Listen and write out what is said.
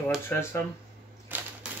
You want to try some?